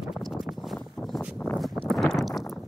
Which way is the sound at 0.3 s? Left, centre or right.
Centre.